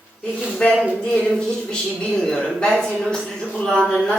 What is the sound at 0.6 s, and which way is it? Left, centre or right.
A woman's voice, centre.